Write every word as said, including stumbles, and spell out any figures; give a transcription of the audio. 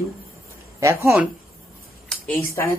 এখন এই স্থানে।